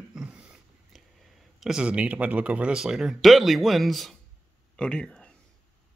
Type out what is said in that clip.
This is neat. I might look over this later. Deadly winds! Oh dear.